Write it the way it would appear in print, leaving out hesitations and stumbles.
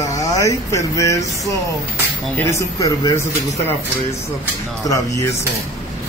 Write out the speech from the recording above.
Ay, perverso. ¿Cómo? Eres un perverso, te gusta la fresa. No. Travieso.